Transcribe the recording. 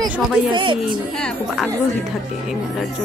সবাই আর কি খুব আগ্রহী থাকে এই মেলার জন্য।